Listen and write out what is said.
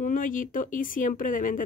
Un hoyito y siempre deben de